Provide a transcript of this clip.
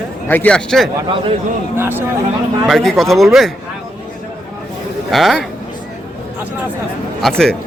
ভাই কি আসছে? ভাই কি কথা বলবে? হ্যাঁ আছে।